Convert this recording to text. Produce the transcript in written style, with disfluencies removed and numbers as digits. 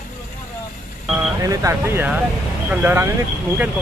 Ini tadi ya, kendaraan ini mungkin.